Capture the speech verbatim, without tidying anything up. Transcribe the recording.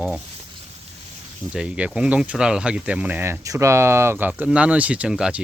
이제 이게 공동 출하를 하기 때문에 출하가 끝나는 시점까지.